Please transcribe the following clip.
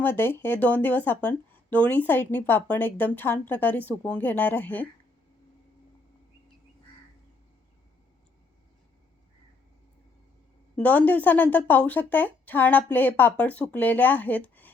मध्ये हे 2 दिवस आपण दोन्ही साईडनी पापड एकदम छान प्रकारे सुकवून घेणार आहे. 2 दिवसानंतर पाहू शकताय छान आपले हे पापड सुकलेले आहेत.